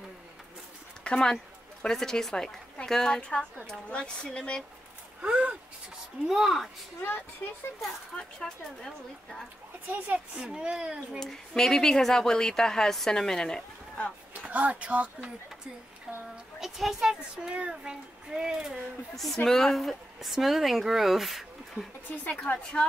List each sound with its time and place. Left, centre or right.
1.0 s a woman's voice: centre
3.2 s speech: left
5.2 s speech: right
6.2 s speech: centre
8.2 s speech: centre
9.8 s speech: right
10.3 s speech: right
11.1 s speech: centre
14.5 s speech: right
16.5 s a child's voice: centre
19.1 s speech: centre
22.1 s speech: left
22.5 s speech: left